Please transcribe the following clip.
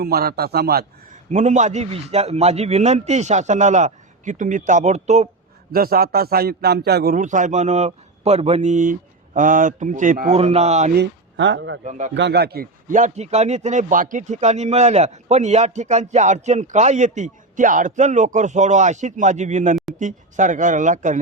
मराठा समाज. म्हणून माझी विनंती शासनाला की तुम्ही ताबडतोब, जसं आता सांगितलं आमच्या गरुड साहेबानं, परभणी, तुमचे पूर्णा आणि गंगाखेड या ठिकाणीच नाही, बाकी ठिकाणी मिळाल्या, पण या ठिकाणची अडचण काय येते ती अडचण लवकर सोडवा, अशीच माझी विनंती सरकारला करण्यात.